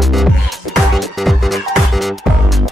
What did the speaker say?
(no speech)